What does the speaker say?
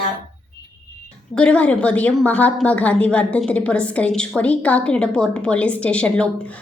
గురువారం ఉదయం మహాత్మా గాంధీ వర్ధంతిని పురస్కరించుకొని కాకినాడ పోర్టు పోలీస్ స్టేషన్లో.